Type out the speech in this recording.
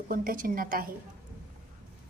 कोणत्या चिन्हात आहे?